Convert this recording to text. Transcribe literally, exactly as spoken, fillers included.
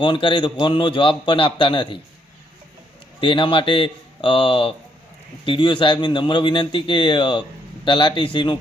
Phone કરે તો ફોનનો જવાબ પણ આપતા નથી. તેના માટે ટીડીઓ સાહેબની નમ્ર વિનંતી કે અ, તલાટીશ્રીનું.